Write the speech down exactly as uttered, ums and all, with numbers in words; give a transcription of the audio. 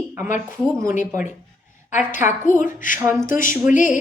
আমার খুব মনে পড়ে। আর ঠাকুর সন্তোষ বলে।